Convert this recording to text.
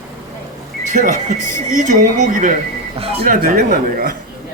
쟤나 이 좋은 고기를 이라 되겠나 내가.